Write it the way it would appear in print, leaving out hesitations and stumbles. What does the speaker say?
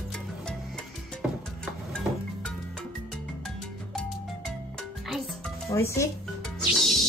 おいしい。